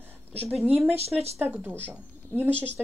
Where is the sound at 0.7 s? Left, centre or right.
Right.